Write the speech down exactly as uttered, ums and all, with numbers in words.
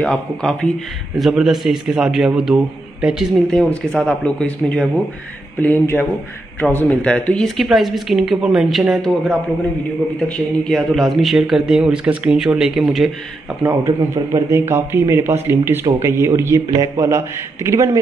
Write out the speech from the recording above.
आपको काफ़ी ज़बरदस्त से इसके साथ जो है वो दो पैचेस मिलते हैं और उसके साथ आप लोग को इसमें जो है वो प्लेन जो है वो ट्राउज़र मिलता है। तो ये इसकी प्राइस भी स्क्रीन के ऊपर मेंशन है। तो अगर आप लोगों ने वीडियो को अभी तक शेयर नहीं किया तो लाजमी शेयर कर दें और इसका स्क्रीनशॉट लेके मुझे अपना ऑर्डर कंफर्म कर दें। काफ़ी मेरे पास लिमिटेड स्टॉक है ये, और ये ब्लैक वाला तकरीबन।